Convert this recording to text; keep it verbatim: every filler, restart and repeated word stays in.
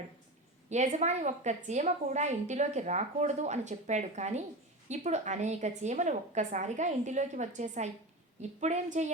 యజమాని ఒక్క చీమ కూడా ఇంటిలోకి రాకూడదు అని చెప్పాడు. కానీ ఇప్పుడు అనేక చీమలు ఒక్కసారిగా ఇంటిలోకి వచ్చేశాయి. ఇప్పుడేం చెయ్యాలి?